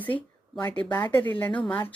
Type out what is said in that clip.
వాటి బ్యాటరీలను.